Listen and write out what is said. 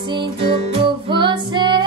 Sinto por você.